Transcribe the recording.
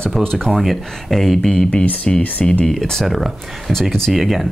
As opposed to calling it A, B, B, C, C, D, etc. And so you can see, again,